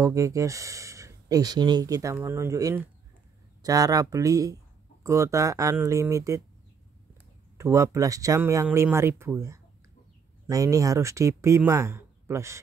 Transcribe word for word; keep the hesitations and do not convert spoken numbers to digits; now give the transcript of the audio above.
Oke guys, di sini kita mau nunjukin cara beli kuota unlimited dua belas jam yang lima ribu ya. Nah, ini harus di Bima Plus.